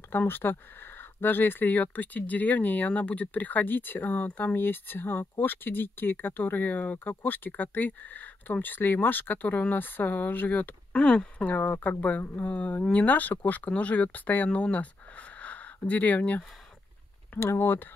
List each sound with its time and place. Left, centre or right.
0.3 s speech: left
10.9 s speech: centre
11.4 s speech: left
17.4 s speech: left